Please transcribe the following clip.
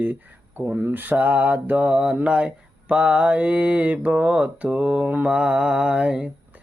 কোন সাধনায় পাইব তোমায়।